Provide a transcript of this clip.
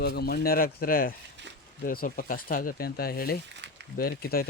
ಇವಾಗ ಮಣ್ಣು ಹಾಕಿದ್ರೆ ಇದು ಸ್ವಲ್ಪ ಕಷ್ಟ ಆಗುತ್ತೆ ಅಂತ ಹೇಳಿ ಬೇರೆ ಕಿತ್ತೋಯ್ತು.